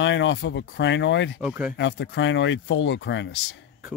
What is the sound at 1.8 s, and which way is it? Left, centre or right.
Speech, left.